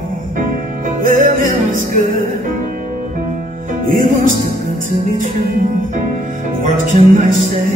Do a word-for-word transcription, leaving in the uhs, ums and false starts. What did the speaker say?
Well, it was good. It was too good to be true. What can I say?